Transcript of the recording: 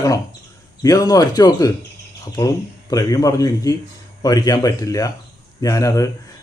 നീ അതൊന്ന് ഉരച്ചു നോക്ക്. അപ്പോഴും പ്രവീൺ പറഞ്ഞു, എനിക്ക് ഉരയ്ക്കാൻ പറ്റില്ല, ഞാനത്